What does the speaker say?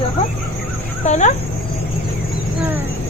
দেখো, তাই না? হ্যাঁ।